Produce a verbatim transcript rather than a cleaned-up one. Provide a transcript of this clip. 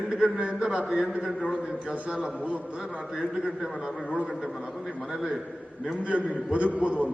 ಎಂಟು ಗಂಟೆಯಿಂದ ರಾತ್ರಿ ಎಂಟು ಗಂಟೆ ಒಳಗೆ ನಿನ್ನ ಕೆಲಸ ಎಲ್ಲ ಮುಗಿದೋಗ್ತದೆ. ರಾತ್ರಿ ಎಂಟು ಗಂಟೆ ಮೇಲಾದ್ರೂ ಏಳು ಗಂಟೆ ಮೇಲಾದ್ರೂ ನೀನು ಮನೇಲಿ ನೆಮ್ಮದಿಯಾಗಿ ನೀನು ಬದುಕ್ಬೋದು.